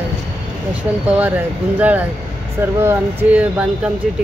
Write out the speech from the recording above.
यशवंत पवार आहे, गुंजाळ आहे, सर्व आमची बांधकामची.